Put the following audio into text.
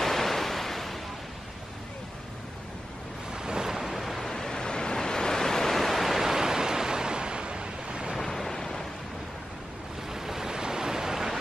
(no speech)